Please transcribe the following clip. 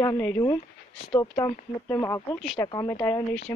Ստոպ տամ, մտնեմ ակումբ, ճիշտ է, կոմենտարիաներից չեմ։